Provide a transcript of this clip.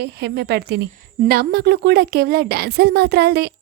ಹೆಮ್ಮೆ ಪಡ್ತೀನಿ. ನಮ್ಮ ಮಗಳು ಕೂಡ ಕೇವಲ ಡ್ಯಾನ್ಸಲ್ಲಿ ಮಾತ್ರ ಅಲ್ಲದೆ.